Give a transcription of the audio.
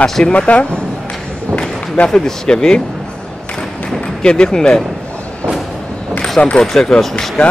Ασύρματα με αυτή τη συσκευή και δείχνουν σαν projector φυσικά.